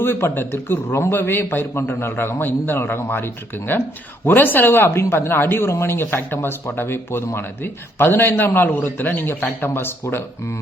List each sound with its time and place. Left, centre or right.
0.0 s a man's voice: left